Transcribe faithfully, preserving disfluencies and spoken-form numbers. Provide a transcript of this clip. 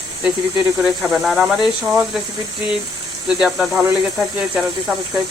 Recipe তৈরি করে খাবেন। আর আমার এই সহজ রেসিপিটি যদি আপনার ভালো লেগে থাকে, চ্যানেলটি সাবস্ক্রাইব।